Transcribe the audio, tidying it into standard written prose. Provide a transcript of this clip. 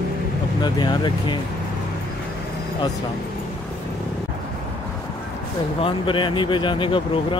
अपना ध्यान रखें। अस्सलाम। पहलवान बिरयानी पे जाने का प्रोग्राम।